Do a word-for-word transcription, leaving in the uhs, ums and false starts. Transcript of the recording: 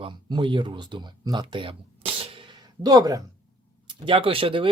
Вам мої роздуми на тему. Добре. Дякую, що дивилися.